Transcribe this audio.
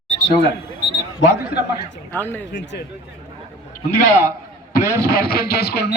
శివ గారు బాల్ తీసుకురమ్మా. ముందుగా ప్లేయర్స్ పరిచయం చేసుకుంటున్నారు.